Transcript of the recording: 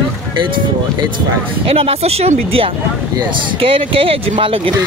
8485. Ị nọ na social media? Yes. Ka ihe eji malụ gị?